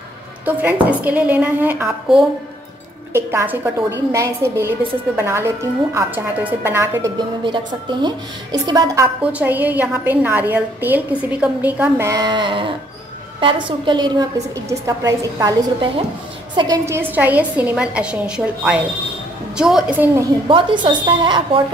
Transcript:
तो फ्रेंड्स, इसके लिए लेना है आपको एक कांच की कटोरी। मैं इसे डेली बेसिस पे बना लेती हूँ, आप चाहें तो इसे बना के डिब्बे में भी रख सकते हैं। इसके बाद आपको चाहिए यहाँ पे नारियल तेल, किसी भी कंपनी का, मैं पैरासूट का ले रही हूँ, आप किसी जिसका प्राइस 41 रुपये है। सेकंड चीज़ चाहिए cinnamon essential oil, जो इसे नहीं बहुत ही सस्ता है, अफोर्ड।